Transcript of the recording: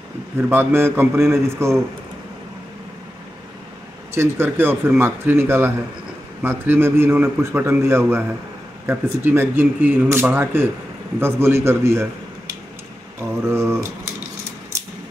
फिर बाद में कंपनी ने जिसको चेंज करके और फिर मार्क 3 निकाला है। मार्क 3 में भी इन्होंने पुश बटन दिया हुआ है। कैपेसिटी मैगजीन की इन्होंने बढ़ा के 10 गोली कर दी है। और।